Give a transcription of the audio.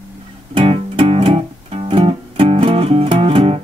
(no speech)